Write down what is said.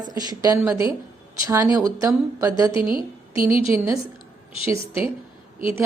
शिट्ट्यांमध्ये छान हे उत्तम पद्धतीने तिन्ही जिन्नस शिजते. इथे.